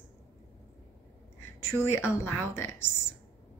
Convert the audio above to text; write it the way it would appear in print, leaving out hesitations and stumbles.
Truly allow this.